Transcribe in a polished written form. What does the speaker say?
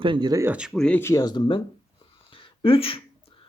Pencereyi aç. Buraya 2 yazdım ben. 3.